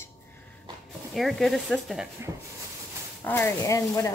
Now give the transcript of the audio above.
You're a good assistant. All right, and what